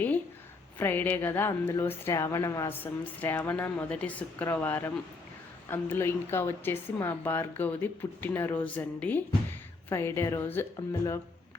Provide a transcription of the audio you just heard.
Friday కదా, అందులో శ్రావణ మాసం, శ్రావణ మొదటి శుక్రవారం, అందులో ఇంకా వచ్చేసి మా భార్గవ్ది పుట్టినరోజు అండి ఫ్రైడే రోజు. అందులో.